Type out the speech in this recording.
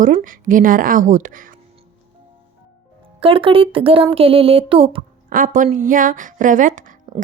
करून घेणार आहोत. कडकडीत गरम केलेले तूप आपण ह्या रव्यात.